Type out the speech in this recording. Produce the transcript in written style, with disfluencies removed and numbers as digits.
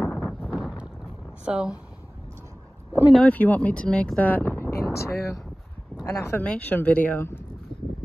So let me know if you want me to make that into an affirmation video.